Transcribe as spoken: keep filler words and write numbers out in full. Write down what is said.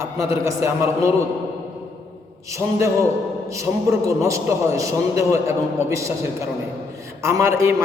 আপনাদের কাছে আমার অনুরোধ, সন্দেহ সম্পর্ক নষ্ট হয় সন্দেহ এবং অবিশ্বাসের কারণে। আমার এই।